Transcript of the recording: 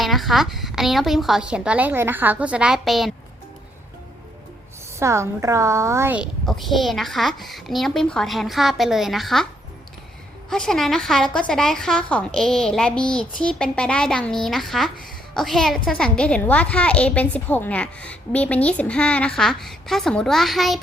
นะคะ อันนี้น้องปริมขอเขียนตัวเลขเลยนะคะ ก็จะได้เป็น 200 โอเคนะคะ อันนี้น้องปริมขอแทนค่าไปเลยนะคะ เพราะฉะนั้นนะคะเราก็จะได้ค่าของ a และ b ที่เป็นไปได้ดังนี้นะคะ โอเค จะสังเกตเห็นว่าถ้า a เป็น 16 เนี่ย b เป็น 25 นะคะ ถ้าสมมุติว่าให้